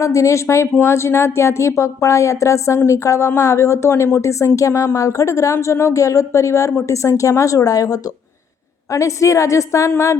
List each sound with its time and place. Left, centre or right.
0.0 s speech: left
8.9 s speech: left